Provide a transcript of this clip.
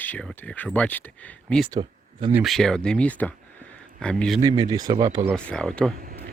Ще от, якщо бачите, місто, за ним ще одне місто, а між ними лісова полоса. Ото.